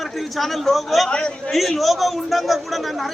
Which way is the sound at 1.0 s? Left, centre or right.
Centre.